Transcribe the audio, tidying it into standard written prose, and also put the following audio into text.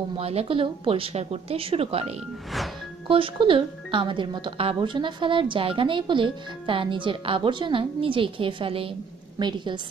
ময়লাগুলো পরিষ্কার করতে শুরু করে। কোষগুলোর আমাদের মতো আবর্জনা ফেলার জায়গা নেই বলে তারা নিজের আবর্জনা নিজেই খেয়ে ফেলে। মেডিকেল।